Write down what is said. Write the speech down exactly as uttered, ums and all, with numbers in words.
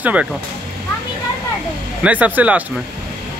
में बैठो। हम इधर बैठेंगे। नहीं, सबसे लास्ट में।